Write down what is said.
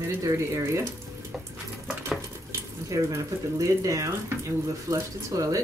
In a dirty area. Okay, we're going to put the lid down and we will flush the toilet.